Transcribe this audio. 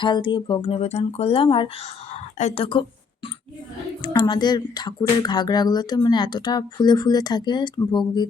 দিয়ে ভোগ নিবেদন করলাম। আর এই দেখো আমাদের ঠাকুরের ঘাগরাগুলোতে মানে এতটা ফুলে ফুলে থাকে ভোগ দিতে।